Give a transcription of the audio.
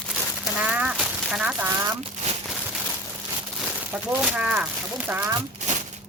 คะน้า คะน้าสาม ผักบุ้งค่ะ ผักบุ้งสาม